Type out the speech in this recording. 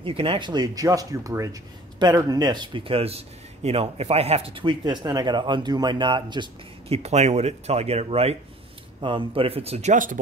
You can actually adjust your bridge. It's better than this because, you know, if I have to tweak this, then I got to undo my knot and just keep playing with it until I get it right. But if it's adjustable,